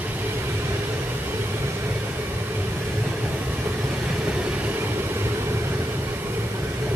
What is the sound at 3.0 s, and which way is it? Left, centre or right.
Train, centre.